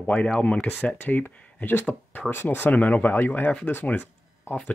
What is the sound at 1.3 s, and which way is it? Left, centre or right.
Speech, left.